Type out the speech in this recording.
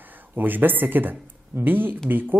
ومش بس كده، بيكون.